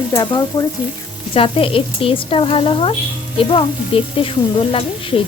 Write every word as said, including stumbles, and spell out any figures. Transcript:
ব্যবহার করেছি যাতে এর টেস্টটা ভালো হয় এবং দেখতে সুন্দর লাগে সেই।